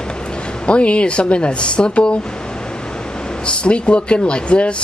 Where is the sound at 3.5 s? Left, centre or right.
Left.